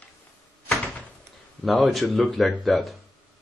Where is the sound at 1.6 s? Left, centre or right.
Centre.